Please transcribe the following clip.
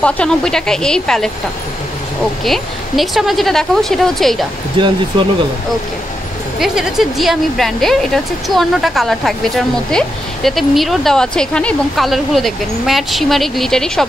95 টাকা এই প্যালেটটা। ওকে, নেক্সট আমরা যেটা দেখাবো সেটা হচ্ছে এইটা। জিরানজি 54 কালার। ওকে বেশ, এটা হচ্ছে জিয়ামি ব্র্যান্ডের, এটা হচ্ছে 54টা কালার থাকবে এটার মধ্যে। এটাতে মিরর দেওয়া আছে এখানে এবং কালারগুলো দেখবেন ম্যাট, শিমারি, গ্লিটারি সব।